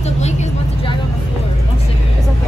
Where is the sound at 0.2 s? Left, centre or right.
Left.